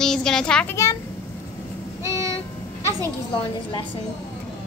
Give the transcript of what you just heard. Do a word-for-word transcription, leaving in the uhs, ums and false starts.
He's gonna attack again? Eh, I think he's learned his lesson.